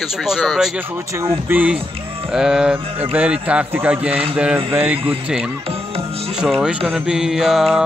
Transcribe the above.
Reserves. Breakers, which will be a very tactical game. They're a very good team. So it's going to be.